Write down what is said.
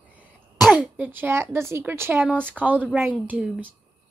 The secret channel is called RangTubes.